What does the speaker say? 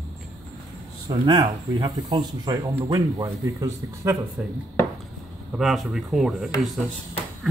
So now we have to concentrate on the windway, because the clever thing about a recorder is that